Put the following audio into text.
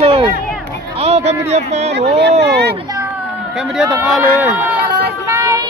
เอา Cambodia fan โอ้ Cambodia ទាំងអស់เลย។